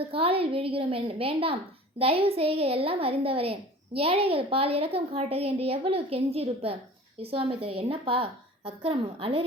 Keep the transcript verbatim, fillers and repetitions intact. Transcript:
காலில் விழுகிறோம், வேண்டாம், தயவு செய்க, எல்லாம் அறிந்தவரே, ஏழைகள் பால் இரக்கம் காட்டுக என்று எவ்வளவு கெஞ்சியிருப்ப. விஸ்வாமித்திரர், என்னப்பா அக்கிரமம், அலறி.